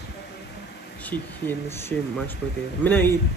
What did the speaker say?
Potato. Chicken, shrimp, mashed potato. Me not eat.